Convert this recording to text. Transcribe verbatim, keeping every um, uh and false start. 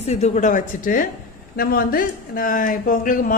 இது கூட வச்சுட்டு நம்ம வந்து நான் இப்போ உங்களுக்கு.